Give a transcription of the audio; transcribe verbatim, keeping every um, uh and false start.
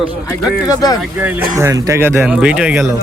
দেন টাকা দেন, বিট হয়ে গেল।